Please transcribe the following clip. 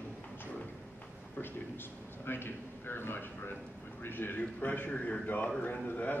Sort of for students. So. Thank you very much, Fred. We appreciate it. Did you pressure your daughter into that?